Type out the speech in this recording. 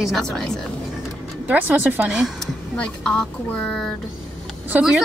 That's what I said. The rest of us are funny. Like awkward. So if you're